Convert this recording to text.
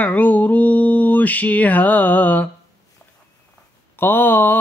عروشها.